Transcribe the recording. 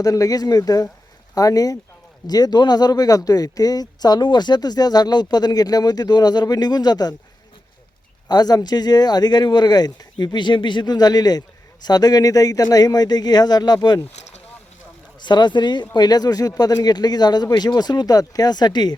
उत्पादन लगेच मिळतं आणि जे 2000 रुपये घालतो आहे ते चालू वर्षातच त्या झाडाला उत्पादन घेतल्यामुळे ते 2000 रुपये निघून जातात. आज आमचे जे अधिकारी वर्ग आहेत, UPC MPCतून झालेले आहेत, साधं गणित आहे की त्यांना हे माहिती आहे की ह्या झाडाला आपण सरासरी पहिल्याच वर्षी उत्पादन घेतलं की झाडाचे पैसे वसूल होतात. त्यासाठी.